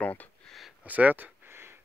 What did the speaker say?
Pronto, tá certo?